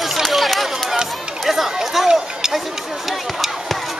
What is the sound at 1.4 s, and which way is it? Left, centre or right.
Chatter, centre.